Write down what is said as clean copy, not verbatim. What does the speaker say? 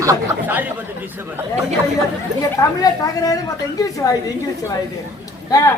Sorry for the disturbance. ஐயோ, ஐயோ, இங்க தமிழே தகராறு, மத்த இங்கிலீஷ் வாயுது, இங்கிலீஷ் வாயுது. ஏங்க.